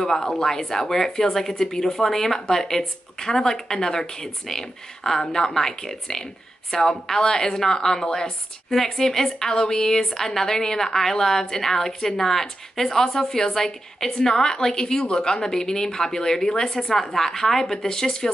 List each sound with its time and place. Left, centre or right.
0.0 s a woman's voice: centre